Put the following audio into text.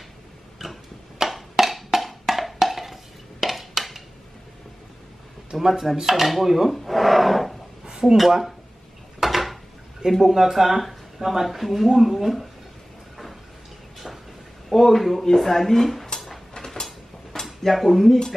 Tomate na biso yango oyo. Fumbwa ebongaka na matungulu oyo ezali ya konika.